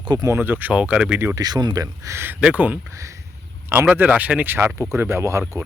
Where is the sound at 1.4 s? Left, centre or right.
Right.